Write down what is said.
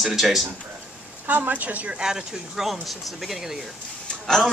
Instead of chasing. How much has your attitude grown since the beginning of the year? I don't